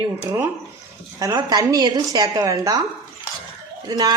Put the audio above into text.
விட்டுரும். அதனால் தண்ணி எதுவும் சேர்க்க வேண்டாம். இது நான்.